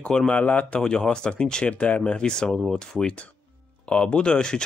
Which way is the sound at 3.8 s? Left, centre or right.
Left.